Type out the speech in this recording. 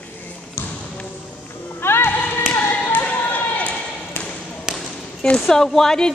And so why did